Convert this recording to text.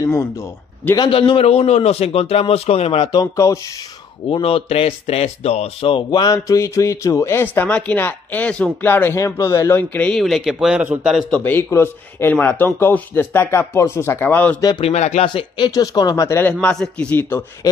Mundo. Llegando al número 1 nos encontramos con el Marathon Coach 1332 o 1332. Esta máquina es un claro ejemplo de lo increíble que pueden resultar estos vehículos. El Marathon Coach destaca por sus acabados de primera clase hechos con los materiales más exquisitos.